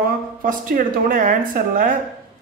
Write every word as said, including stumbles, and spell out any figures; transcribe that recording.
First எடுத்தோடனே ஆன்சரில்.